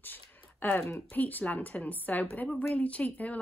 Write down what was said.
peach lanterns. So, but they were really cheap. They were